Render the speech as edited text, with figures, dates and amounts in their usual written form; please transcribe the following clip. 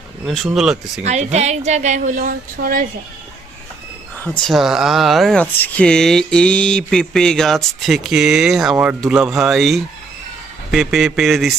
সুন্দর লাগতেছে কিন্তু। আর এটা এক জায়গায় হলো ছড়াই যায়। আচ্ছা, আর আজকে এই পেঁপে গাছ থেকে আমার দুলাভাই পেঁপে পেরে দিচ্ছে।